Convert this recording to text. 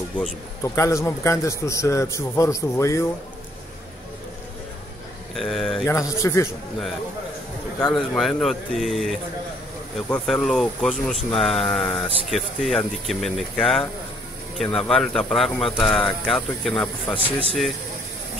Κόσμο. Το κάλεσμα που κάνετε στους ψηφοφόρους του Βοΐου για να σας ψηφίσουν. Ναι. Το κάλεσμα είναι ότι εγώ θέλω ο κόσμος να σκεφτεί αντικειμενικά και να βάλει τα πράγματα κάτω και να αποφασίσει.